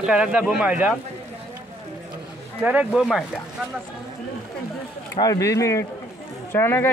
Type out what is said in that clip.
Kerek da bo maida. Kerek bo maida. Ar 20 minit. Sene.